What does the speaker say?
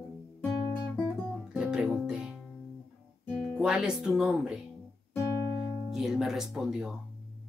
Le pregunté: ¿cuál es tu nombre? Y él me respondió: